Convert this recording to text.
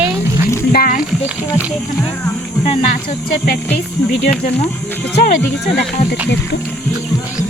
Dance দেখতে পাচ্ছি, এখানে একটা নাচ হচ্ছে প্র্যাকটিস ভিডিওর জন্য। তো চলো এদিকে চলো, দেখা ওদেরকে একটু।